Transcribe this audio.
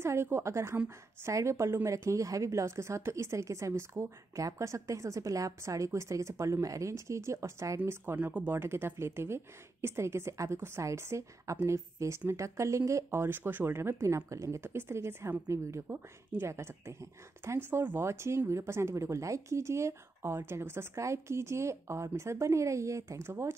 साड़ी को अगर हम साइड में पल्लू में रखेंगे हैवी ब्लाउज के साथ तो इस तरीके से हम इसको ड्रैप कर सकते हैं। सबसे पहले आप साड़ी को इस तरीके से पल्लू में अरेंज कीजिए और साइड में इस कॉर्नर को बॉर्डर की तरफ लेते हुए इस तरीके से आप इसको साइड से अपने वेस्ट में टक कर लेंगे और इसको शोल्डर में पिन अप कर लेंगे। तो इस तरीके से हम अपनी वीडियो को एंजॉय कर सकते हैं। तो thanks for watching. Video पसंद है तो वीडियो को लाइक कीजिए और चैनल को सब्सक्राइब कीजिए और मेरे साथ बने रहिए। Thanks for watching.